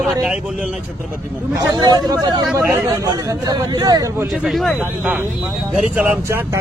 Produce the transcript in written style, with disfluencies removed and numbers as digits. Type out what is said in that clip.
काही बोललेलं नाही छत्रपती. घरी चला आमच्या.